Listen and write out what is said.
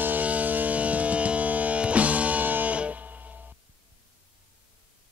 (no speech)